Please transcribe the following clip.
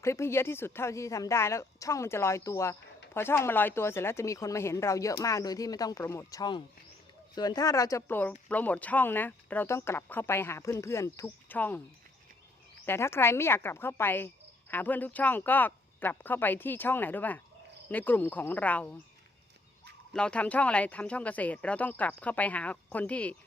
คลิปให้เยอะที่สุดเท่าที่ทำได้แล้วช่องมันจะลอยตัว พอช่องมาลอยตัวเสร็จแล้วจะมีคนมาเห็นเราเยอะมากโดยที่ไม่ต้องโปรโมทช่อง ส่วนถ้าเราจะโปรโมทช่องนะ เราต้องกลับเข้าไปหาเพื่อนๆทุกช่อง แต่ถ้าใครไม่อยากกลับเข้าไปหาเพื่อนทุกช่องก็กลับเข้าไปที่ช่องไหนรู้ป่ะในกลุ่มของเรา เราทำช่องอะไรทำช่องเกษตร เราต้องกลับเข้าไปหาคนที่